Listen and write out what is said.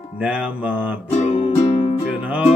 Now my broken heart.